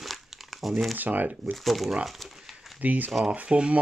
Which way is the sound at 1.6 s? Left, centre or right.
Centre.